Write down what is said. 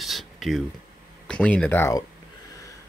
To clean it out.